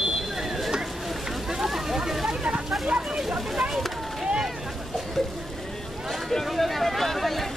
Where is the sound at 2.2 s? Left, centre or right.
Right.